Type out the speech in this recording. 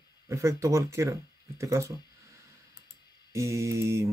Efecto cualquiera, en este caso. Y